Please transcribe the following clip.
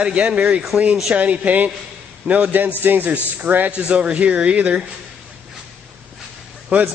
Again, very clean, shiny paint. No dents, dings, or scratches over here either. Hood's